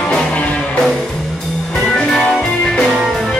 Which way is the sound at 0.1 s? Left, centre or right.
Left.